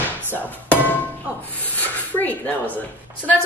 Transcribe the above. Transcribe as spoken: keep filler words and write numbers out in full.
So, oh, freak, that was a... So that's